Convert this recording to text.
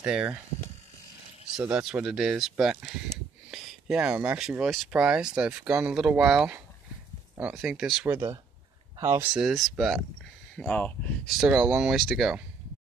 There. So that's what it is. But yeah, I'm actually really surprised. I've gone a little while. I don't think this is where the house is, but oh, still got a long ways to go.